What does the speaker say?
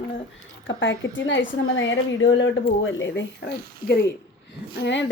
നമ്മൾ പാക്കറ്റിൽ നിന്ന് അഴിച്ച് നമ്മൾ നേരെ വീഡിയോയിലോട്ട് പോവല്ലേ. ഇതേ റെഡ് ഗ്രീൻ. അങ്ങനെ.